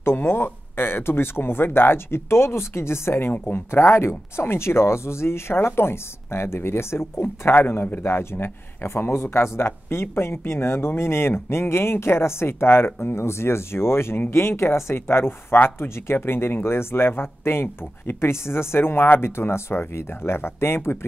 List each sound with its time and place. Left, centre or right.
0.0 s speech: left